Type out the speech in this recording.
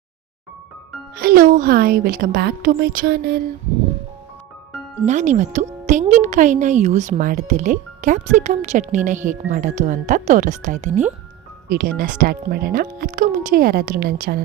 Hello, hi, welcome back to my channel. ನಾನಿವತ್ತು ತೆಂಗಿನಕಾಯಿನ use ಮಾಡ್ದಲೇ capsicum ಚಟ್ನಿನ ಹೇಗೆ ಮಾಡೋದು ಅಂತ ತೋರಿಸ್ತಾ ಇದ್ದೀನಿ. ವಿಡಿಯೋನ ಸ್ಟಾರ್ಟ್ ಮಾಡೋಣ. ಅದಕ್ಕೂ ಮುಂಚೆ ಯಾರಾದರೂ ನನ್ನ ಚಾನಲ್